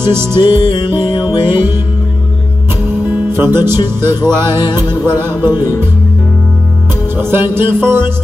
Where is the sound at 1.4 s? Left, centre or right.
Right.